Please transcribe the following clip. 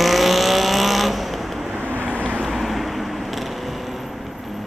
(no speech)